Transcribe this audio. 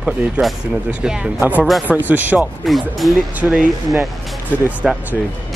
Put the address in the description. Yeah. And for reference, the shop is literally next to this statue.